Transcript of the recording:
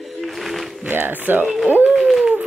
Yeah, so, ooh.